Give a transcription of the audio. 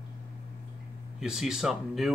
You see something new